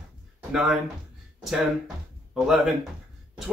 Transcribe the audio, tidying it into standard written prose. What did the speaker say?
9, 10, 11,